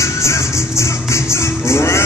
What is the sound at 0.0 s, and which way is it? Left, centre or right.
Music, left.